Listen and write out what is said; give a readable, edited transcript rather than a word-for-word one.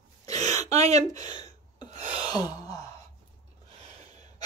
I am.